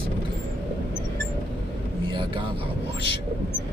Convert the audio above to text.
Okay. Niagara Watch.